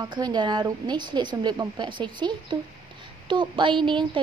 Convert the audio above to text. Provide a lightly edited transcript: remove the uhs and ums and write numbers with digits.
ឃើញតារារូបនេះស្លៀកសម្លៀកបំពាក់សិចស៊ីទោះបីនាងទៅ។